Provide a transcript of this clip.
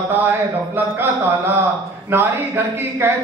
है गफलत का ताला। नारी घर की कह।